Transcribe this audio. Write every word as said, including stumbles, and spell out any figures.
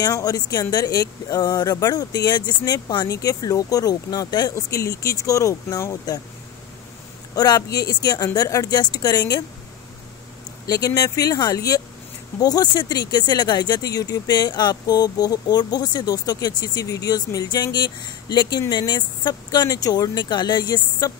और इसके अंदर एक रबड़ होती है जिसने पानी के फ़्लो को रोकना होता है, उसकी लीकेज को रोकना होता है। और आप ये इसके अंदर एडजस्ट करेंगे। लेकिन मैं फ़िलहाल ये बहुत से तरीके से लगाई जाती है, यूट्यूब पे आपको बहुत और बहुत से दोस्तों की अच्छी सी वीडियोस मिल जाएंगी, लेकिन मैंने सबका निचोड़ निकाला। ये सब।